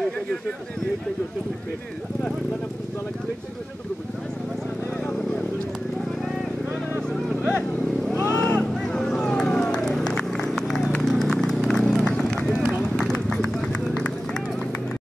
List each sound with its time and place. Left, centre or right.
8.2 s vehicle: right
8.5 s vehicle: centre
10.0 s run: centre